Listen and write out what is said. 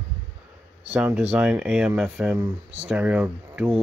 Sound design, AM, FM, stereo, dual